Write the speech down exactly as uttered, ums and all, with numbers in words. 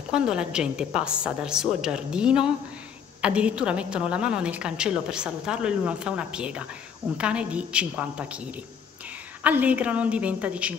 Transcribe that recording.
Quando la gente passa dal suo giardino, addirittura mettono la mano nel cancello per salutarlo e lui non fa una piega. Un cane di cinquanta chili. Allegra non diventa di cinquanta.